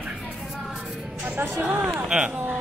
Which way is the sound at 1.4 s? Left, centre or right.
Right.